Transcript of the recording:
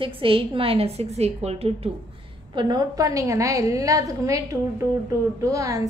6, 8 minus 6 equal to 2. இப்போ note பண்ணிங்கன்னா எல்லாத்துக்குமே 2 2 2 2 and.